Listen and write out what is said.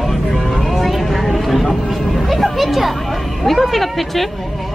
Take a picture. We gonna take a picture.